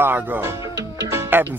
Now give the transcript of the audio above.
Chicago. Evan.